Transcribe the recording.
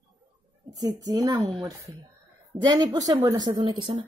Τσιτσίνα μου μορφή. Τζένι, πού σε μπορεί να σε δούνε και σένα;